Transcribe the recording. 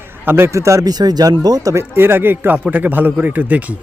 আমরা একটু তার বিষয়ে জানবো, তবে এর আগে একটু আপুটাকে ভালো করে একটু দেখি।